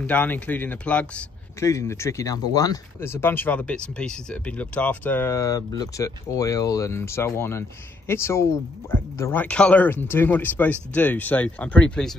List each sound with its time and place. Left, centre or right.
0.0 s a man's voice: centre